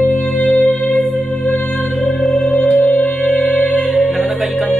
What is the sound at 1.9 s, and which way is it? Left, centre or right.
Music, centre.